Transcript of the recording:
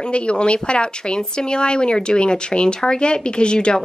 That you only put out trained stimuli when you're doing a trained target because you don't